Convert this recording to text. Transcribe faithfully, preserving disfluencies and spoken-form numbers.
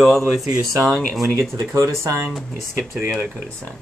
Go all the way through your song, and when you get to the coda sign, you skip to the other coda sign.